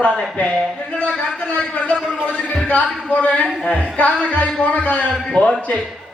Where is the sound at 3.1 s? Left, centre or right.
Left.